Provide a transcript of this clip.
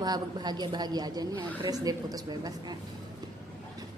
Bahagia-bahagia aja nih akhirnya dia putus bebas kan.